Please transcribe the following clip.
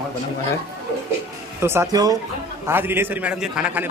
बना हुआ है। तो साथियों आज लीलेश्वरी मैडम जी खाना खाने।